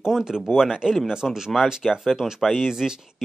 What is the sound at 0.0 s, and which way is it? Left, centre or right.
Speech, centre.